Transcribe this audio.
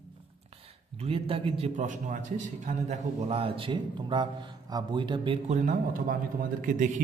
দুইয়ের দাগের যে প্রশ্ন আছে সেখানে দেখো বলা আছে, তোমরা বইটা বের করে নাও অথবা আমি তোমাদেরকে দেখিয়ে।